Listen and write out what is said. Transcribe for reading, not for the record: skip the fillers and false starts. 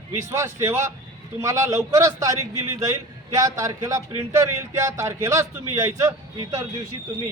विश्वास ठेवा, तुम्हाला लवकरच तारीख दिली जाईल. त्या तारखेला प्रिंटर येईल, त्या तारखेलाच तुम्ही यायचं, इतर दिवशी तुम्ही.